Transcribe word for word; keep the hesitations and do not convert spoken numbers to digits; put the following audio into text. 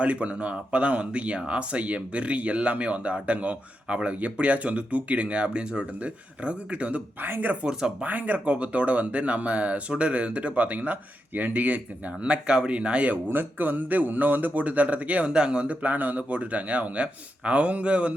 காலி பண்ணணும். அப்போ தான் வந்து என் ஆசை, என் வெறி எல்லாமே வந்து அடங்கும். அவளை எப்படியாச்சும் வந்து தூக்கிடுங்க அப்படின்னு சொல்லிட்டு வந்து ரகு கிட்ட வந்து பயங்கர ஃபோர்ஸாக பயங்கர கோபத்தோடு வந்து நம்ம சுடர் இருந்துட்டு பார்த்தீங்கன்னா, ஏண்டி அன்னக்காவடி நாயை, உனக்கு வந்து உன்னை வந்து போட்டு தள்ளுறதுக்கே வந்து அங்கே வந்து பிளானை வந்து போட்டுட்டாங்க அவங்க. அவங்க வந்து.